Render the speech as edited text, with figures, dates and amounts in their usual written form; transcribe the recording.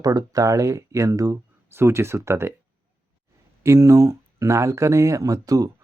ಪಡುತ್ತಾಳೆ ಎಂದು ಸೂಚಿಸುತ್ತದೆ. ಇನ್ನು ನಾಲ್ಕನೆಯ ಮತ್ತು.